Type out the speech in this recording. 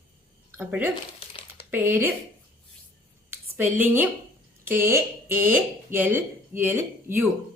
അപ്പോൾ പേര് spelling KALLU.